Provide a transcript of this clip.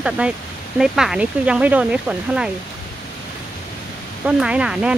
แต่ในป่านี้คือยังไม่โดนเม็ดฝนเท่าไหร่ ต้นไม้หนาแน่น